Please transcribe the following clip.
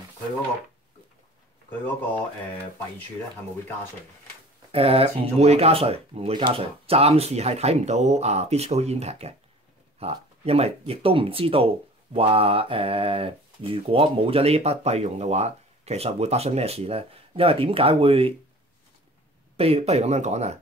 佢嗰個弊處咧，係咪會加稅？唔會加稅，唔會加稅，暫時係睇唔到啊 fiscal impact 嘅嚇，因為亦都唔知道話如果冇咗呢一筆費用嘅話，其實會發生咩事咧？因為點解會？不如咁樣講啊？